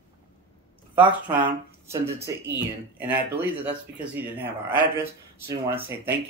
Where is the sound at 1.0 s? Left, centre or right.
Centre.